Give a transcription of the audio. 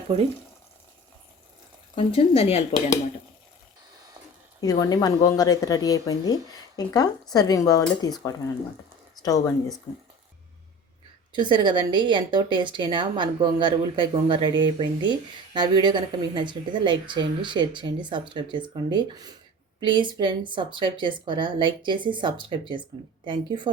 పొడి, కొంచెం ధనియాల పొడి అనమాట. ఇదిగోండి, మన గోంగూర అయితే రెడీ అయిపోయింది. ఇంకా సర్వింగ్ బౌల్లో తీసుకోవటం అనమాట. స్టవ్ బంద్ చేసుకుని. చూసారు కదండి, ఎంతో టేస్ట్ అయినా మన గోంగూర, ఉల్లిపాయ గోంగూర రెడీ అయిపోయింది. నా వీడియో కనుక మీకు నచ్చినట్టయితే లైక్ చేయండి, షేర్ చేయండి, సబ్స్క్రైబ్ చేసుకోండి. Please friends, subscribe చేసుకోరా? లైక్ చేసి సబ్స్క్రైబ్ చేసుకోండి. Thank you for.